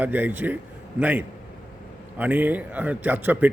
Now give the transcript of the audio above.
द्यायचे नाहीत आणि त्याचं.